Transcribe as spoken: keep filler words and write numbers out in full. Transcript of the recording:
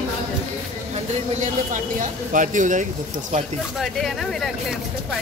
Hundred million में party है। Party हो जाएगी, success party. Birthday है ना मेरा अगले हफ्ते।